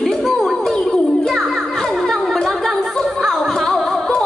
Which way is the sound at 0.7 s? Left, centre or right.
Centre.